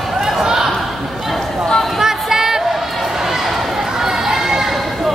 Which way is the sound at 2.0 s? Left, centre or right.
Centre.